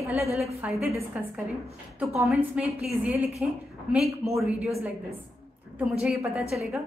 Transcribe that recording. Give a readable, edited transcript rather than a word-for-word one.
अलग अलग फ़ायदे डिस्कस करें, तो कमेंट्स में प्लीज़ ये लिखें, make more videos like this, तो मुझे ये पता चलेगा।